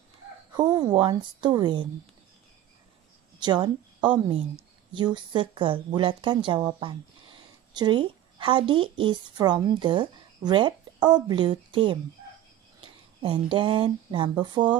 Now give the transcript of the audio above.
Who wants to win? John or Min? You circle, bulatkan jawapan. 3. Hadi is from the red or blue team? And then number 4.